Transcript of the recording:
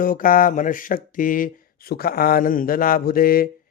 लोका मनशक्ती सुख आनंद लाभुदे.